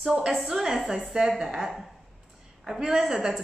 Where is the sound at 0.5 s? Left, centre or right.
Centre.